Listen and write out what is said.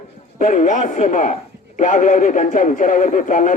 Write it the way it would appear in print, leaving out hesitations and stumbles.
तर या सभा त्याचबरोबर त्यांच्या विचारावरती चालणारे.